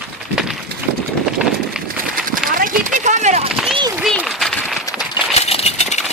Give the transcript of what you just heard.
Hareketli kamera. Easy.